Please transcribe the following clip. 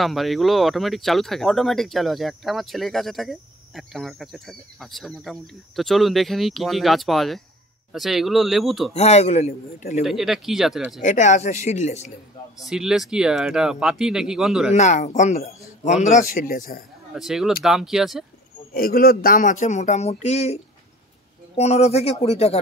Number, এগুলো automatic চালু থাকে? অটোমেটিক চালু আছে, একটা আমার ছেলের কাছে থাকে, একটা আমার কাছে থাকে। আচ্ছা, মোটামুটি। তো চলুন দেখে নিই কি কি গাছ পাওয়া যায়। আচ্ছা, এগুলো লেবু তো? হ্যাঁ, এগুলো লেবু। এটা লেবু। এটা কি জাতের আছে? এটা আছে সিডলেস লেবু। সিডলেস কি এটা পাতি নাকি গন্ধরাজ? না, গন্ধরাজ। গন্ধরাজ সিডলেস। হ্যাঁ। আচ্ছা, এগুলোর দাম কি আছে? এগুলোর দাম আছে মোটামুটি 15 থেকে 20 টাকা।